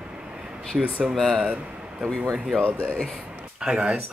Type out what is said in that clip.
She was so mad that we weren't here all day. Hi guys.